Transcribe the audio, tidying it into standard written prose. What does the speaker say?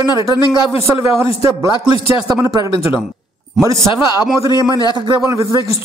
Returning ఆఫీసర్లు వ్యవహరిస్తే black list చేస్తామని ప్రకటించడం. మరి సర్వ ఆమోదనీయమైన ఏకగ్రీవాలను వ్యతిరేకిస్తూ.